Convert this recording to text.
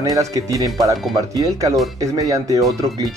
Maneras que tienen para combatir el calor es mediante otro glitch.